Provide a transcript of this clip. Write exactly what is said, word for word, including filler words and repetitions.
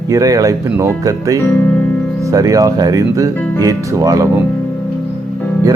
இறை அழைப்பின் நோக்கத்தை சரியாக அறிந்து ஏற்று வாழவும்.